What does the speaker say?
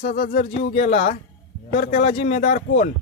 माणसाचा जर जीव गेला तर त्याला जिम्मेदार कोण?